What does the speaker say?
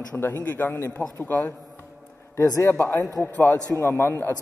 Schon dahin gegangen in Portugal, der sehr beeindruckt war als junger Mann, als